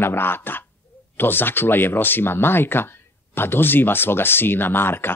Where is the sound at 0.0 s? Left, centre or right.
Left.